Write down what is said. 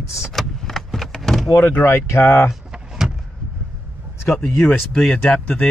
What a great car. It's got the USB adapter there.